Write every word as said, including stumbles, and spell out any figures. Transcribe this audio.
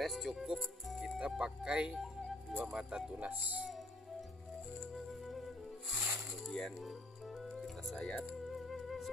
Cukup kita pakai dua mata tunas, kemudian kita sayat.